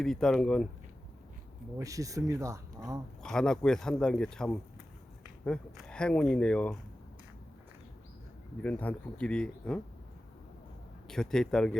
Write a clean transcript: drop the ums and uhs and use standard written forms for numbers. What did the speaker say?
있다는 건 멋있습니다. 관악구에 산다는 게 참 행운이네요. 이런 단풍길이 곁에 있다는 게.